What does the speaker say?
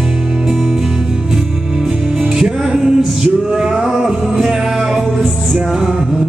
Curtains drawn, now it's time.